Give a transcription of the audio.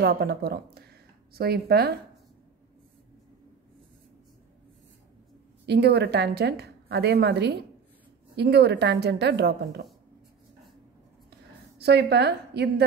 Draw பண்ண போகிறோம். So இப்போ இங்கே ஒரு டேஞ்சன்ட், அதே மாதிரி இங்கே ஒரு டேஞ்சண்ட்டை ட்ரா பண்ணுறோம். ஸோ இப்போ இந்த